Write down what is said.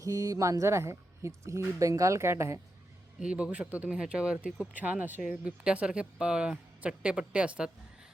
ही मांजर आहे, ही ही बेंगाल कॅट आहे. ही बघू शकतो तुम्ही, ह्याच्यावरती खूप छान असे बिबट्यासारखे चट्टे पट्टे असतात.